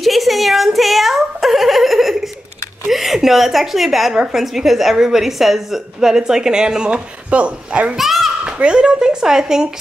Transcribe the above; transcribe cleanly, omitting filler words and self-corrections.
Chasing your own tail? No, that's actually a bad reference because everybody says that it's like an animal, but I really don't think so. I think